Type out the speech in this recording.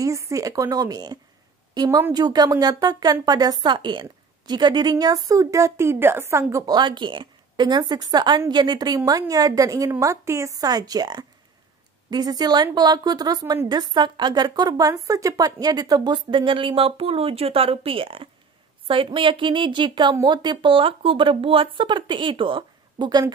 Kondisi ekonomi. Imam juga mengatakan pada Said jika dirinya sudah tidak sanggup lagi dengan siksaan yang diterimanya dan ingin mati saja. Di sisi lain, pelaku terus mendesak agar korban secepatnya ditebus dengan 50 juta rupiah. Said meyakini jika motif pelaku berbuat seperti itu bukan